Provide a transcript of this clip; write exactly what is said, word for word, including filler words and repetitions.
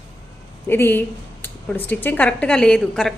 ఇది ఇప్పుడు స్టిచ్చింగ్ కరెక్ట్గా లేదు, కరెక్ట్.